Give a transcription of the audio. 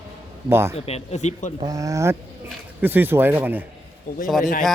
บ่ เออ แปด เออ 10 คน ป๊าด คือสวยๆ แล้วบัดนี้ ผมก็ยัง สวัสดีคร